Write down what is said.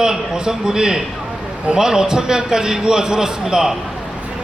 고성군이 5만 5천 명까지 인구가 줄었습니다.